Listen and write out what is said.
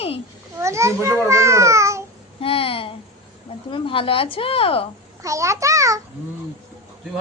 তুমি বসে পড়ো, বসে পড়ো। হ্যাঁ, তুমি ভালো আছো? হুম, তুমি।